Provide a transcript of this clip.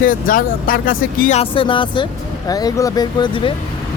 যার তার কাছে কি আছে না আছে এগুলো বের করে দিবে।